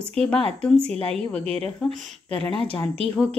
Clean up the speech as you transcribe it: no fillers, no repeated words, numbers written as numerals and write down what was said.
उसके बाद तुम सिलाई वगैरह करना जानती हो?